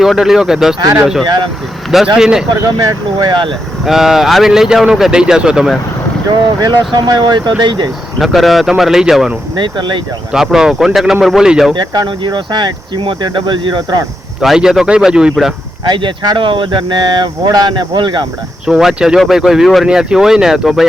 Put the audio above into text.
Order લ્યો કે 10 થી લ્યો છો? આરામથી, આરામથી. 10 થી ઉપર ગમે એટલું હોય હાલે. આવીને લઈ જવાનું કે દઈ જશો તમે? જો વેલો સમય હોય તો દઈ જઈશ. નકર તમારે લઈ જવાનું? નહીં તો લઈ જવાનું. તો આપણો કોન્ટેક્ટ નંબર બોલી જાઓ. 9106075003. તો આવી ગયા તો કઈ બાજુ ઉપડા? આઈ જાય છાડવા વદર ને ભોળા ને ભોલ ગામડા. શું વાત છે! જો ભાઈ કોઈ વ્યુઅર ત્યાંથી હોય ને તો ભાઈ.